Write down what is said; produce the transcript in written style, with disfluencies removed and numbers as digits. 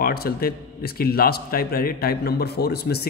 Part चलते हैं, इसकी लास्ट टाइप रह रही है टाइप नंबर 4। इसमें 6।